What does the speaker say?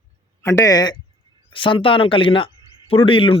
అంటే సంతానం కలిగిన పురుడు ఇల్లు.